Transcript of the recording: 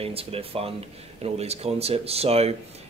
means for their fund and all these concepts. So